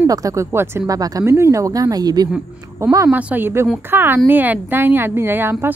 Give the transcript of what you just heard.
Dr. Kwaku Oteng ba back a, me no nyina wɔ Ghana yɛbɛhu. Ɔmo ama so a yɛbɛhu kaa ne ɛdan ne ade nyinaa yɛ ampa.